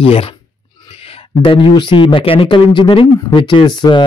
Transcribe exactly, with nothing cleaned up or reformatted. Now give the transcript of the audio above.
Year. Then you see mechanical engineering, which is uh,